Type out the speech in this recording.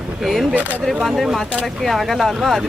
ಏನು ಬೇಕಾದರೆ ಬಂದರೆ ಮಾತಾಡೋಕ್ಕೆ ಆಗಲ್ಲ ಅಲ್ವಾ?